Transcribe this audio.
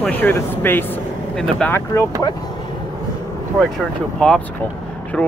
I want to show you the space in the back real quick before I turn into a popsicle. Should